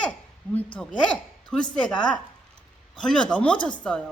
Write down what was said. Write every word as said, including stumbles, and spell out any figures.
문턱에 돌쇠가 걸려 넘어졌어요.